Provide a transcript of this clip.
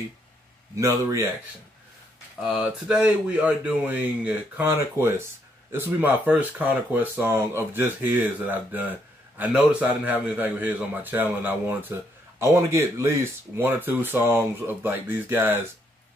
Another reaction. Today we are doing Connor Quest. This will be my first Connor Quest song of just his that I've done. I noticed I didn't have anything of his on my channel, and I want to get at least one or two songs of like these guys.